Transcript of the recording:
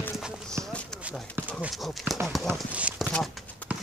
Dai.